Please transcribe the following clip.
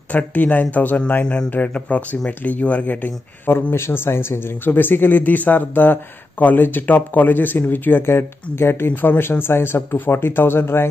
39,900 approximately you are getting information science engineering. So basically these are the top colleges in which you get information science up to 40,000 rank.